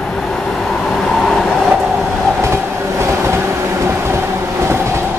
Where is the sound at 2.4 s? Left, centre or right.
Right.